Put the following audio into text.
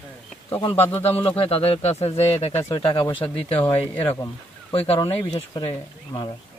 তখন বাধ্যতামূলক হয়ে তাদের কাছে যে দেখা যাচ্ছে ওই টাকা পয়সা দিতে হয় এরকম, ওই কারণেই বিশেষ করে মারা।